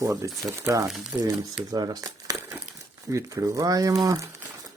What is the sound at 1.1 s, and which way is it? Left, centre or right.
Speech, centre.